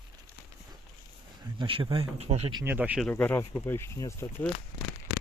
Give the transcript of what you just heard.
Da się wejść, otworzyć? Nie da się do garażu wejść niestety.